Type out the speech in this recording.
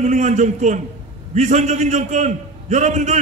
무능한 정권, 위선적인 정권, 여러분들.